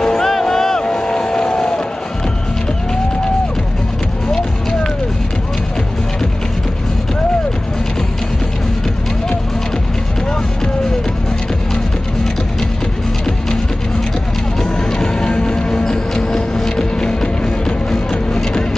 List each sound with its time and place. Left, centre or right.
0.0 s boat: centre
14.6 s music: centre